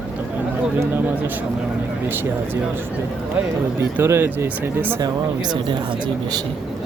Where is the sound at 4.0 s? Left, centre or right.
Right.